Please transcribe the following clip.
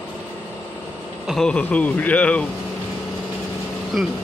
Oh no.